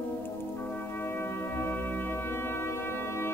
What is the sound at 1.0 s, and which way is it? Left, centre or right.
Music, left.